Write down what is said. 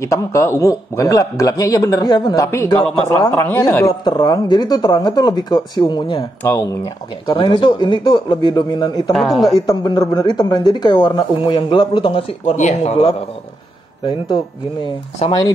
Hitam ke ungu, bukan gelap. Gelapnya iya bener. Iya bener. Gelap Tapi kalau masalah terangnya ada nggak? Gelap terang. Jadi tuh terangnya tuh lebih ke si ungunya. Oh, ungunya. Oke. Karena ini tuh lebih dominan hitam itu nggak hitam bener-bener hitam, Ren. Jadi kayak warna ungu yang gelap, lu tau gak sih warna ungu gelap? Tahu. Nah ini tuh gini. Sama ini.